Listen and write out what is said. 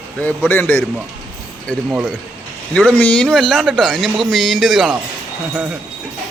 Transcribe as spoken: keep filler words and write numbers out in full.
ദേ ഇവിടെയുണ്ട് എരുമ, എരുമോള്. ഇനി ഇവിടെ മീനും എല്ലാം ഉണ്ട് കേട്ടോ. ഇനി നമുക്ക് മീനിന്റെ ഇത് കാണാം.